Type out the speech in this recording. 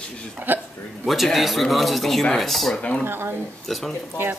Which of these three bones is the humerus? That one. This one? Yep.